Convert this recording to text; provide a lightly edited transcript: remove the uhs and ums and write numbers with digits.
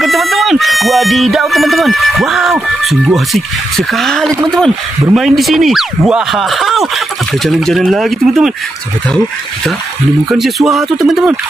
Teman-teman. Wadidaw teman-teman. Wow, sungguh asik sekali teman-teman bermain di sini. Wow, kita jalan-jalan lagi teman-teman. Siapa tahu kita menemukan sesuatu teman-teman.